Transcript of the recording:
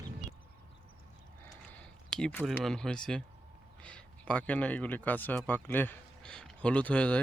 কি পরিমাণ হয়েছে, পাকে না এগুলি, কাঁচা পাকলে হলুদ হয়ে যায়।